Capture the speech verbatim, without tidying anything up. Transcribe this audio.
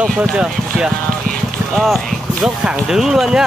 Dốc thôi chưa? Kìa. Đó, dốc thẳng đứng luôn nhá.